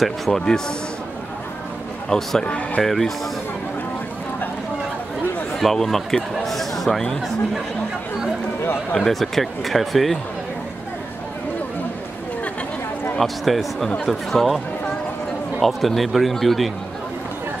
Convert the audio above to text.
Except for this outside Harry's Flower Market signs. And there's a cat cafe upstairs on the third floor of the neighboring building.